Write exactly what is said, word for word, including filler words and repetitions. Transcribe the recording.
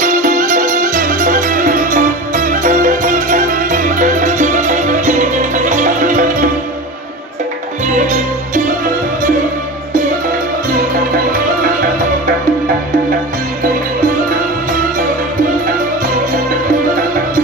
(no speech)